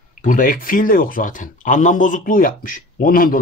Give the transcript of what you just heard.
Burada ek fiil de yok zaten. Anlam bozukluğu yapmış. Ondan dolayı.